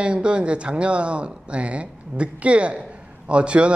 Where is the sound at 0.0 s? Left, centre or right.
Right.